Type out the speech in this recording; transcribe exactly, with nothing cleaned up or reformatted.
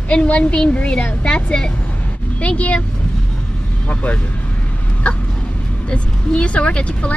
And one bean burrito. That's it. Thank you. My pleasure. Oh, does he used to work at Chick-fil-A?